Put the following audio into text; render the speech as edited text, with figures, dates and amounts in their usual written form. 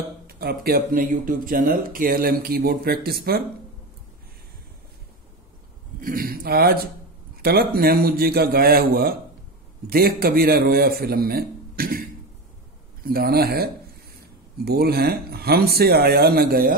आपके अपने YouTube channel KLM keyboard practice पर। आज तलत महमूद जी का गाया हुआ देख कबीरा रोया फिल्म में गाना है, बोल हैं हमसे आया न गया।